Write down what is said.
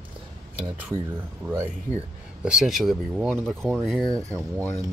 and a tweeter right here. Essentially, there'll be one in the corner here and one in